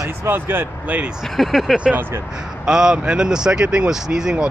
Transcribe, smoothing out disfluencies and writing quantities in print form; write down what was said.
He smells good, ladies. He smells good. And then the second thing was sneezing while